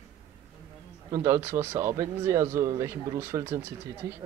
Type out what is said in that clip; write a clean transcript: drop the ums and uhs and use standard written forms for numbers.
Und als was arbeiten Sie? Also in welchem Berufsfeld sind Sie tätig?